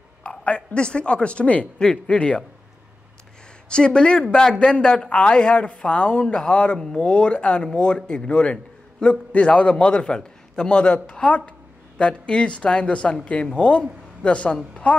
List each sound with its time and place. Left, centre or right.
0.2 s speech: left
3.6 s speech: centre